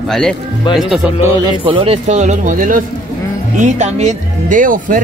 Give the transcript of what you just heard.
¿Vale? Varios Estos son todos los colores, todos los modelos. Y también de oferta.